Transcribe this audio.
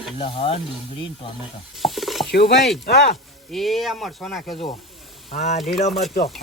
લહણ, ડુંગળી ને ટોમેટો. શિવભાઈ. હા. એ આ મરચો નાખ્યો, જુઓ. હા, લીલો મરચો.